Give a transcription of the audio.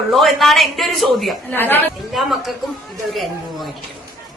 എന്നാണ് എന്റെ ഒരു ചോദ്യം. എല്ലാ മക്കൾക്കും ഇതൊരു അനുഭവമായിരിക്കണം.